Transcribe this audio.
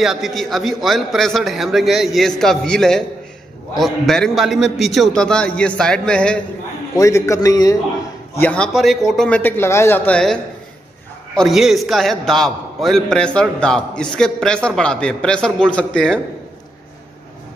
आती थी, अभी oil pressured hammering है। ये इसका व्हील है और बैरिंग वाली में पीछे होता था, ये साइड में है, कोई दिक्कत नहीं है। यहाँ पर एक ऑटोमेटिक लगाया जाता है और ये इसका है दाब, ऑयल प्रेशर दाब। इसके प्रेशर बढ़ाते हैं, प्रेशर बोल सकते हैं।